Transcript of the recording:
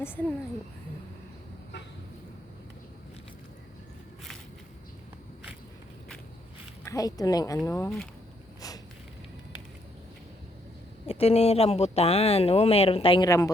Nasaan na yun? Ah, ito na yung ano. Ito na yung rambutan. Oh, mayroon tayong rambutan.